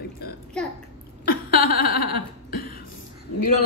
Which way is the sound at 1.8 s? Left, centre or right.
Left.